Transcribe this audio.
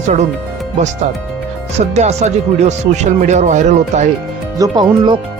चढून बसतात. सध्या असाच एक व्हिडिओ सोशल मीडियावर व्हायरल होत आहे, जो पाहून लोक.